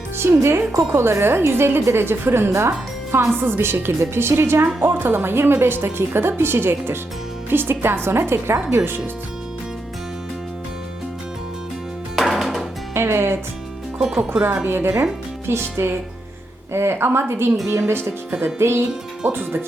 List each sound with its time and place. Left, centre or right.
0.4 s a woman's voice: right
2.5 s speech: right
3.4 s a woman's voice: right
12.1 s music: centre
12.9 s speech: right
14.4 s speech: right
14.7 s a woman's voice: right
17.7 s speech: right
18.6 s a woman's voice: right
19.3 s a woman's voice: right